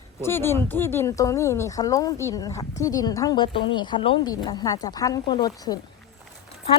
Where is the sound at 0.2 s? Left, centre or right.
Centre.